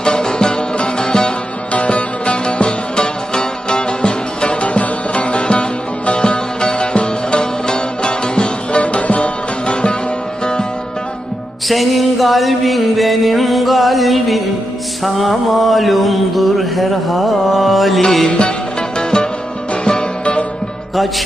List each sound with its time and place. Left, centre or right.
0.0 s music: left
1.7 s music: left
4.6 s music: left
6.1 s sitar: left
8.8 s music: left
10.4 s music: left
11.7 s music: centre
15.0 s mantra: centre
18.3 s music: left